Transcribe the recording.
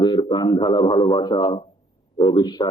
প্রাণঢালা ভালোবাসা ও বিশ্বাস।